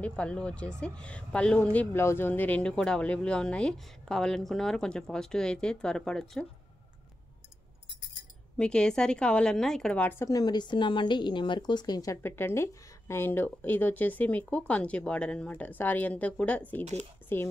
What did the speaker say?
పళ్ళు వచ్చేసి పళ్ళు ఉంది, బ్లౌజ్ ఉంది, రెండు కూడా అవైలబుల్గా ఉన్నాయి. కావాలనుకున్నవారు కొంచెం పాజిటివ్ అయితే త్వరపడవచ్చు. మీకు ఏ సారీ కావాలన్నా ఇక్కడ వాట్సాప్ నెంబర్ ఇస్తున్నామండి. ఈ నెంబర్కు స్క్రీన్ షాట్ పెట్టండి. అండ్ ఇది వచ్చేసి మీకు కంచి బార్డర్ అనమాట. సారీ అంతా కూడా ఇదే సేమ్.